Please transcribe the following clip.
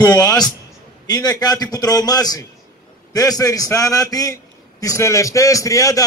Του ΟΑΣΘ είναι κάτι που τρομάζει. 4 θάνατοι τις τελευταίες 30